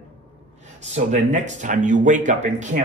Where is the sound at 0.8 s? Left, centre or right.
Right.